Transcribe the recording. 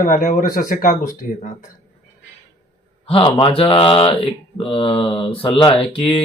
आल्यावरच असे का गोष्टी येतात? हां, माझा एक सल्ला आहे की.